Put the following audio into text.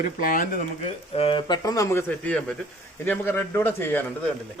ഒരു പ്ലാന്റ് നമുക്ക് പെട്ടെന്ന് നമുക്ക് സെറ്റ് ചെയ്യാൻ പറ്റും. ഇനി നമുക്ക് റെഡ് കൂടെ ചെയ്യാനുണ്ട്. ഇത് കണ്ടില്ലേ?